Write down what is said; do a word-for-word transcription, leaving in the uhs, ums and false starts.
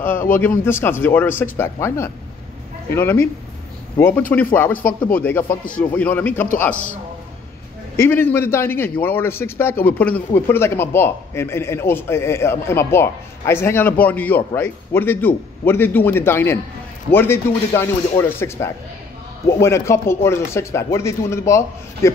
Uh, we'll give them discounts if they order a six pack. Why not? You know what I mean? We're open twenty-four hours. Fuck the bodega. Fuck the store. You know what I mean? Come to us. Even in when they're dining in, you wanna order a six pack? Or we put it in the, we put it like in my bar, and and, and also, uh, uh, in my bar. I used to hang out in a bar in New York, right? What do they do? What do they do when they dine in? What do they do when they dine in when they order a six pack? When a couple orders a six pack, what do they do in the bar? They